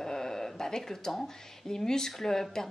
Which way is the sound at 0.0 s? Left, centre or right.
Centre.